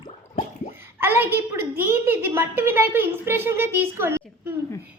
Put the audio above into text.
అలాగే ఇప్పుడు దీన్ని ఇది మట్టి వినాయకుడు ఇన్స్పిరేషన్గా తీసుకొని.